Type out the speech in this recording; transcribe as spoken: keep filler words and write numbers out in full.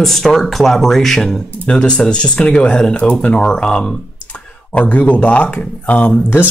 Start collaboration, notice that it's just gonna go ahead and open our, um, our Google Doc. Um, this